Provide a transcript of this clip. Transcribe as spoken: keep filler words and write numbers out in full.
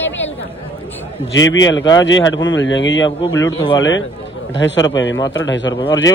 J B L का ये headphone मिल जाएंगे जी आपको ब्लूटूथ वाले ढाई सौ रुपये में, मात्र ढाई सौ रुपये में। और ये।